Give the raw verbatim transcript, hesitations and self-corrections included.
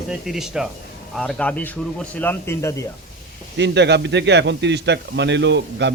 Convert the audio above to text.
তিরিশটা, আর গাভী শুরু করছিলাম তিনটা দিয়া। তিনটা গাভী থেকে এখন তিরিশটা মানে হলো গাভী।